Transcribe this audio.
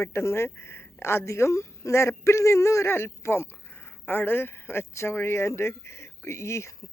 പെട്ടെന്ന് അധികം നിരപ്പിൽ നിന്ന് ഒരല്പം അവിടെ വെച്ച വഴി എന്റെ ഈ.